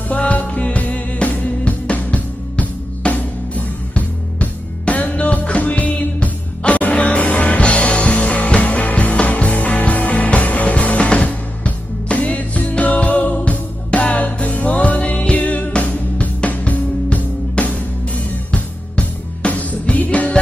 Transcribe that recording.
Pocket and no queen on my mind. Did you know I've been warning you? So leave your